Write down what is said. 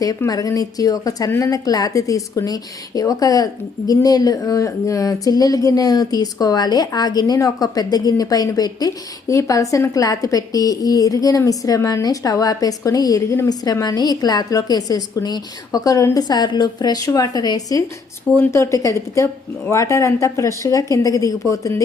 సేపు మరగనిచ్చి ఒక సన్నని క్లాత్ తీసుకుని ఒక గిన్నెలు చిల్లుల గిన్నె తీసుకోవాలి. ఆ గిన్నెను ఒక పెద్ద గిన్నె పైన పెట్టి ఈ పలసని క్లాత్ పెట్టి ఈ ఇరిగిన మిశ్రమాన్ని స్టవ్ ఆపేసుకుని ఈ ఇరిగిన మిశ్రమాన్ని ఈ క్లాత్లోకి వేసేసుకుని ఒక 2 సార్లు ఫ్రెష్ వాటర్ వేసి స్పూన్ తోటి కదిపితే వాటర్ అంతా ఫ్రెష్గా కిందకి దిగిపోతుంది.